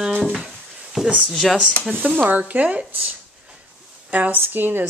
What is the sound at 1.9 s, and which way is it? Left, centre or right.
Speech, right.